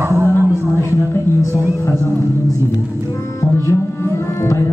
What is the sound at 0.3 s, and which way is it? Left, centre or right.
Music, left.